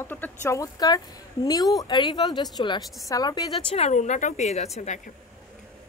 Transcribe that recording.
কতটা চমৎকার new arrival dress চলে আসছে। সালোয়ার পেয়ে যাচ্ছেন আর ওড়নাটাও পেয়ে যাচ্ছেন, দেখেন।